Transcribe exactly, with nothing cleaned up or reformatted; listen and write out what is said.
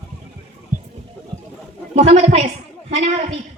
Muhammad Fayaz, Hana Rafeeq.